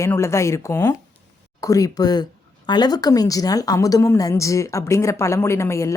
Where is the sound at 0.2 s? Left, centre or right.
Left.